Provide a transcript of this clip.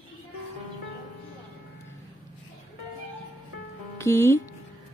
की।